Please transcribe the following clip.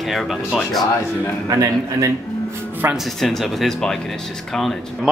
Care about the bikes. Your eyes, you know. And then Francis turns up with his bike and it's just carnage.